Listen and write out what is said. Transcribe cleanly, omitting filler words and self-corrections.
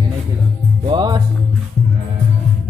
Ini iki lho, Bos. Nah.